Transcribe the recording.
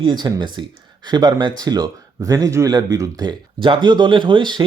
গিয়েছেন মেসি। সেবার ম্যাচ ছিল ভেনেজুয়েলার বিরুদ্ধে। জাতীয় দলের হয়ে।